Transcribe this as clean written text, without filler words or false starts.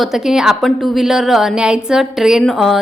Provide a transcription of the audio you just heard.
होतं की आपण टू व्हीलर न्यायचं, ट्रेन.